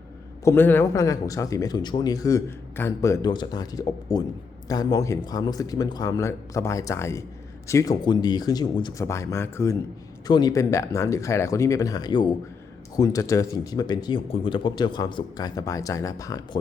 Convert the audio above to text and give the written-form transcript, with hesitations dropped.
ผมเลยนะว่าพลังงานของชาวราศีเมถุนช่วงนี้คือ การเปิดดวงชะตาที่อบอุ่น การมองเห็นความรู้สึกที่มันความสบายใจ ชีวิตของคุณดีขึ้นชีวิตของคุณสุขสบายมากขึ้น ช่วงนี้เป็นแบบนั้นหรือใครหลายคนที่มีปัญหาอยู่ คุณจะเจอสิ่งที่มันเป็นที่ของคุณ คุณจะพบเจอความสุขกายสบายใจและผ่านพ้น